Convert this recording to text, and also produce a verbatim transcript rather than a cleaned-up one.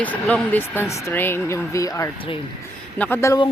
Long distance train, yung V R train. Nakadalawang